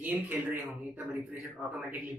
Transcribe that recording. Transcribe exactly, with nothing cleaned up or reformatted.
Game खेल रहे होंगे तब refresh rate automatically.